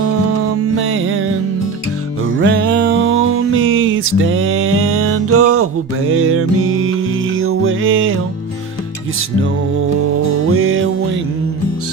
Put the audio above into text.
Command, around me stand, oh, bear me away on your snowy wings.